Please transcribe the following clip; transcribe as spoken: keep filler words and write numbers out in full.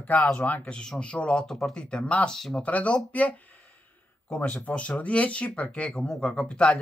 Caso, anche se sono solo otto partite, massimo tre doppie, come se fossero dieci, perché comunque la Coppa Italia.